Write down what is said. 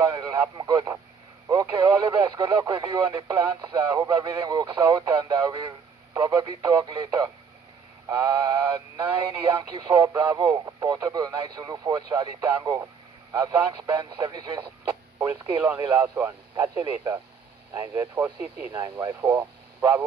It'll happen good. Okay, all the best. Good luck with you and the plants. I hope everything works out, and we'll probably talk later. 9 Yankee 4 Bravo, Portable, 9 Zulu 4 Charlie Tango. Thanks, Ben, 73. Full scale on the last one. Catch you later. 9Z4CT, 9Y4 Bravo.